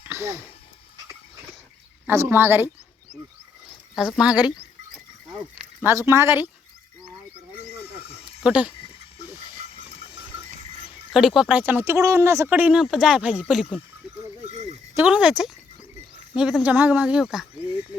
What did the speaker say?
अजून महागारी, अजून महागारी, अजून महागारी. कुठं कडी कोपरायचा मग तिकडून असं कडीनं जाय पाहिजे पलीकडून. तिकडून जायचं. मी बी तुमच्या मागं मागे येऊ का?